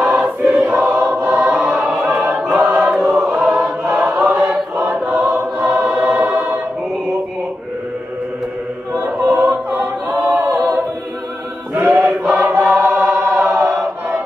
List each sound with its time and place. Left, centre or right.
0.0 s choir: centre
2.5 s choir: right
3.3 s choir: centre
9.3 s choir: centre
10.0 s a capella: right
11.9 s choir: right